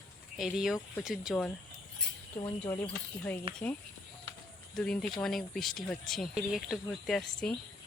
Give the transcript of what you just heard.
এদিকেও প্রচুর জল, কেমন জলে ভর্তি হয়ে গেছে। দুদিন থেকে অনেক বৃষ্টি হচ্ছে। এদিকে একটু ঘুরতে আসছি।